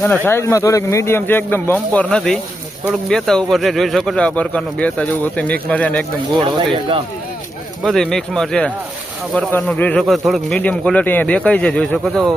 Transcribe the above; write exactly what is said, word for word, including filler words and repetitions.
અને સાઈઝમાં થોડીક મીડિયમ છે, એકદમ બમ્પર નથી, થોડુંક બેતા ઉપર છે. જોઈ શકો છો, આ પ્રકારનું બેતા જેવું હતું મિક્સમાં છે અને એકદમ ગોળ હતી, બધી મિક્સમાં છે. આ પ્રકારનું જોઈ શકો છો, થોડુંક મીડિયમ ક્વોલિટી અહીંયા દેખાય છે, જોઈ શકો છો.